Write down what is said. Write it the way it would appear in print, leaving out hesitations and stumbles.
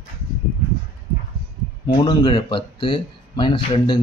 3 10 minus 2.